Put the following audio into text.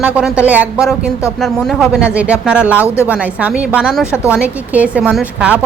করেন তাহলে একবারও কিন্তু আপনার মনে হবে না যে এটা আপনারা লাউ দিয়ে বানাইছে। আমি বানানোর সাথে অনেকেই খেয়েছে, মানুষ খাওয়া।